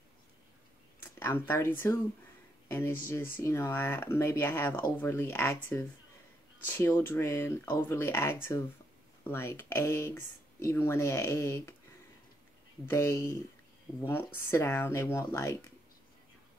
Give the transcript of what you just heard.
I'm 32, and it's just, you know, maybe I have overly active children, overly active like eggs. Even when they are egg, they won't sit down. They won't like